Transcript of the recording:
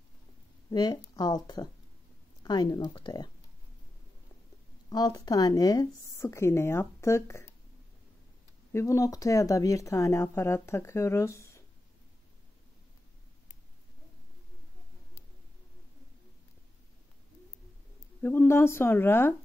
ve 6. Aynı noktaya 6 tane sık iğne yaptık. Ve bu noktaya da bir tane aparat takıyoruz. Ve bundan sonra